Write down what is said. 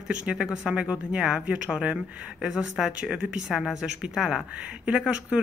Praktycznie tego samego dnia wieczorem zostać wypisana ze szpitala. I lekarz, który